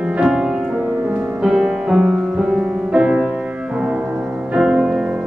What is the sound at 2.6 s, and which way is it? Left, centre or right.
Music, right.